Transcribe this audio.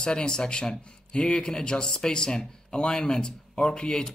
Settings section. Here you can adjust spacing, alignment, or create.